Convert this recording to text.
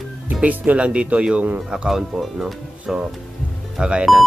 I-paste nyo lang dito yung account po, no? So, kagaya na.